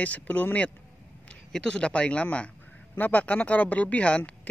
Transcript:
10 menit. Itu sudah paling lama. Kenapa? Karena kalau berlebihan,